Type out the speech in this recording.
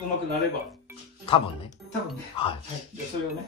うまくなれば。多分ね。多分ね。はい。はい。じゃあそれをね。